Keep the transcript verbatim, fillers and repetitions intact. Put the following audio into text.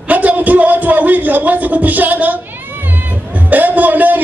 Hata mkiwa watu wawili hamwezi kupishana. Hebu oneni.